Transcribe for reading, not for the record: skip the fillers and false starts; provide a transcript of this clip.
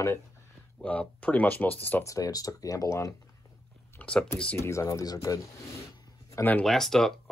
It. Pretty much most of the stuff today I just took a gamble on, except these CDs. I know these are good. And then last up,